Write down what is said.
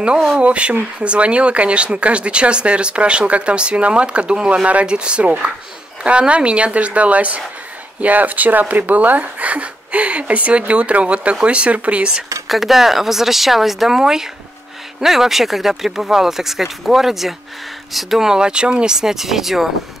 Ну, в общем, звонила, конечно, каждый час, наверное, спрашивала, как там свиноматка, думала, она родит в срок. А она меня дождалась. Я вчера прибыла, а сегодня утром вот такой сюрприз. Когда возвращалась домой, ну и вообще, когда пребывала, так сказать, в городе, все думала, о чем мне снять видео.